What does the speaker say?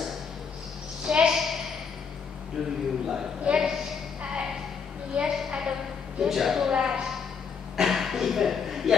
Yes. Do you like? Yes, I do. Yes, Good job. Do like. Yeah.